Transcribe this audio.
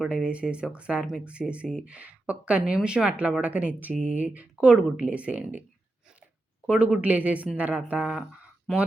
కూడా వేసేసి ఒకసారి మిక్స్ చేసి ఒక్క నిమిషం అట్లా ఉడకనిచ్చి కోడిగుడ్లు వేసేయండి. కోడిగుడ్లు వేసేసిన తర్వాత మూత.